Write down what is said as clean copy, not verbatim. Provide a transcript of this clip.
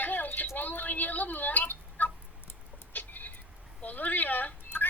Futbol oynayalım mı? Olur ya.